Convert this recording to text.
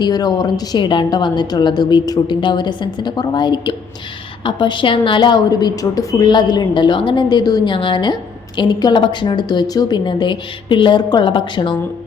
ഈ ഒരു ഓറഞ്ച് ഷെയ്ഡാണ് കേട്ടോ വന്നിട്ടുള്ളത്. ബീട്രൂട്ടിന്റെ ആ ഒരു എസൻസിന്റെ കുറവായിരിക്കും. പക്ഷേ എന്നാലും ആ ഒരു ബീട്രൂട്ട് ഫുൾ അതിലുണ്ടല്ലോ. അങ്ങനെ എന്ത് ചെയ്തു, ഞാൻ എനിക്കുള്ള ഭക്ഷണം എടുത്തു വെച്ചു. പിന്നെ എന്തേ പിള്ളേർക്കുള്ള ഭക്ഷണവും.